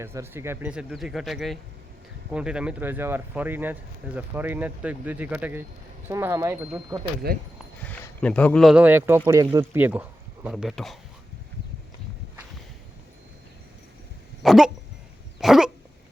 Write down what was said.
Jersey ગાય છે, દૂધી ઘટે ગઈ. કુંઠી તો મિત્રો જવાર ફરીને જ તો એક દૂધી ઘટે ગઈ. સુમાહામાં અહીં દૂધ ઘટે જ જાય. ને ભગલો તો એક ટોપડી એક દૂધ પીએ ગો મારો બેટો. ભાગો ભાગો.